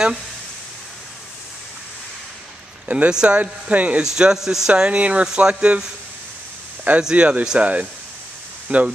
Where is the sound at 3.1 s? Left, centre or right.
Centre.